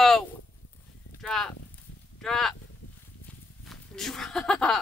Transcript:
Drop. Drop. Drop.